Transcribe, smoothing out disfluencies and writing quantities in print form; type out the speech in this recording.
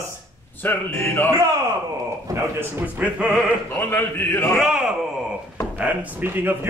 Zerlina. Bravo! Now guess who was with her? Donna Elvira. Bravo! And speaking of you,